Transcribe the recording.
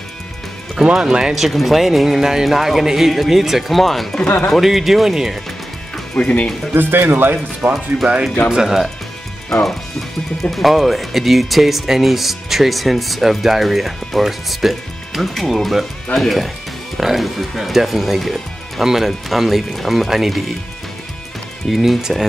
Come on, Lance, you're complaining and now you're not gonna eat the pizza. Come on. What are you doing here? We can eat. This Day in the Life is sponsored by Pizza Hut. Oh. Oh, do you taste any trace hints of diarrhea or spit? Just a little bit. I do. Okay. I do for sure. Definitely good. I'm leaving. I need to eat. You need to end.